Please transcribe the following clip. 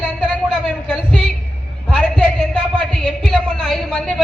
అందరం కూడా మేము కలిసి భారతీయ జనతా పార్టీ ఎంపీల మొన్న 5 మంది.